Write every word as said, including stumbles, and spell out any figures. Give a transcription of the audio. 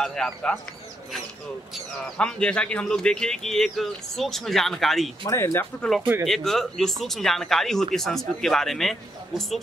है आपका। तो हम जैसा कि हम लोग देखें कि एक सूक्ष्म जानकारी, माने लैपटॉप लॉक हो गया, एक जो सूक्ष्म जानकारी होती है संस्कृत के बारे में, वो सूक्ष्म।